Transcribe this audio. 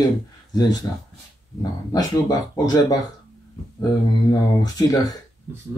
Zdjęć na ślubach, pogrzebach, na chrzcinach.